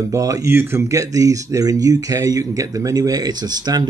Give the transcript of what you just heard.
Bar. You can get these, they're in UK, you can get them anywhere. It's a standard.